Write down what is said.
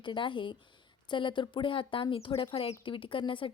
आहे. चला तर पुढे आता आम्ही थोड्याफार ॲक्टिव्हिटी करण्यासाठी.